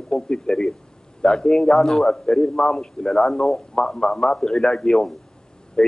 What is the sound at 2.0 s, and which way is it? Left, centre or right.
A man's voice, centre.